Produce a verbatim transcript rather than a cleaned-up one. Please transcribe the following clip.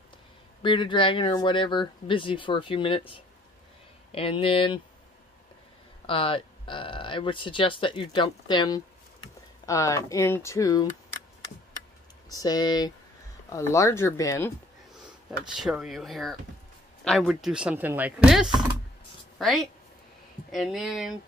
bearded dragon or whatever busy for a few minutes. And then uh, uh, I would suggest that you dump them uh, into, say, a larger bin. Let's show you here. I would do something like this, right? And then